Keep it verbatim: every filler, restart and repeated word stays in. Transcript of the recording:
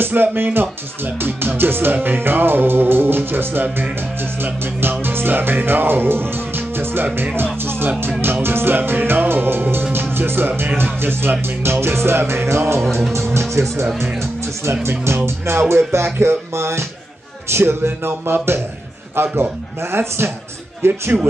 Just let me know. Just let me know. Just let me know. Just let me know. Just let me know. Just let me know. Just let me know. Just let me know. Just let me know. Just let me know. Just let me know. Just let me know. Just let me know. Just let me know. Now we're back at mine, chilling on my bed. I got mad snacks. You're chewing.